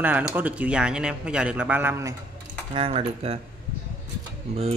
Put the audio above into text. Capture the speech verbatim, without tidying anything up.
Là nó có được chiều dài nha anh em, nó dài được là ba mươi lăm này, ngang là được mười.